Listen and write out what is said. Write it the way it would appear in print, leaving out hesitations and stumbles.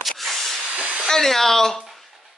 Anyhow.